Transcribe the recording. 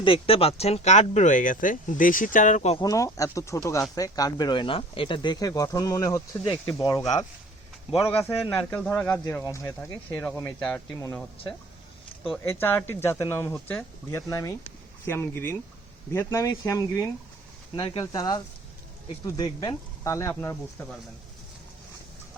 দেখতে পাচ্ছেন কাঠ বেরোয় গেছে। দেশি চারার কখনো এত ছোট গাছে কাঠ বেরোয় না। এটা দেখে গঠন মনে হচ্ছে যে একটি বড় গাছ। বড় গাছে নারকেল ধরা গাছ যেরকম হয়ে থাকে সেই রকম এই চারাটি মনে হচ্ছে। তো এই চারাটির জাতের নাম হচ্ছে ভিয়েতনামি সিয়াম গ্রিন। ভিয়েতনামি সিয়াম গ্রিন নারকেল চারা একটু দেখবেন, তাহলে আপনারা বুঝতে পারবেন।